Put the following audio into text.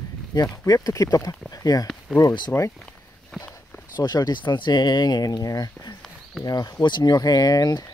Yeah, we have to keep the rules, right? Social distancing and yeah, washing your hand.